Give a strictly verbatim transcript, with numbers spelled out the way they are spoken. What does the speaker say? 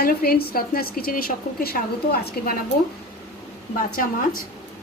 Hello friends, Ratna's কিচেনে সকলকে স্বাগত। আজকে বানাবো বাচা মাছ।